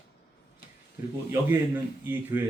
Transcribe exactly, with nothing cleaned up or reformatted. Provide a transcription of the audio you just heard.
그리고 여기에 있는 이 교회.